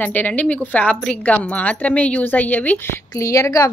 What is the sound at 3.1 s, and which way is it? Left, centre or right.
Speech, left.